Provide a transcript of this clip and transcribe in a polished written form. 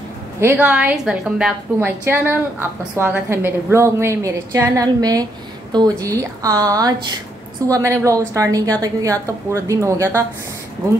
Hey guys, welcome back to my channel. आपका स्वागत है मेरे ब्लॉग में, मेरे चैनल में। तो जी आज सुबह मैंने ब्लॉग स्टार्ट नहीं किया था क्योंकि आज तो पूरा दिन हो गया था घूम।